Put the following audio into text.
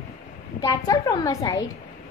That's all from my side.